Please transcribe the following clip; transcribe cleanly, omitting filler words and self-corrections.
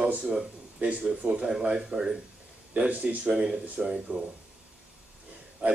Also basically a full-time lifeguard and does teach swimming at the swimming pool. I